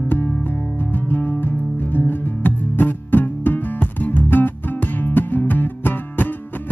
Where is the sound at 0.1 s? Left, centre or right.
Left.